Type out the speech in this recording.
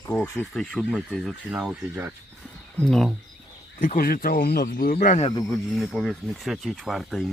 Koło 6, 7 coś zaczynało się dziać. No. Tylko że całą noc były brania do godziny powiedzmy trzeciej, czwartej.